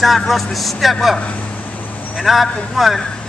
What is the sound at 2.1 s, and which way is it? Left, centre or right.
Speech, centre.